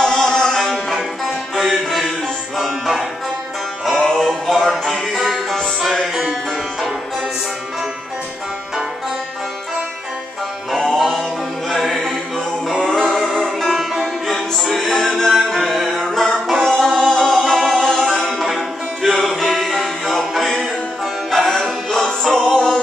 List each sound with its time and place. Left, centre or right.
0.0 s music: centre
0.6 s music: centre
4.1 s music: centre
10.7 s music: centre
12.8 s music: centre
13.1 s music: centre